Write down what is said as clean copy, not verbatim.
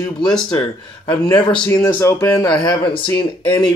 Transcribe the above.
Blister. I've never seen this open. I haven't seen any